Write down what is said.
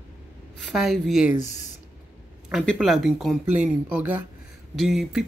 5 years. And people have been complaining. Oga, the people.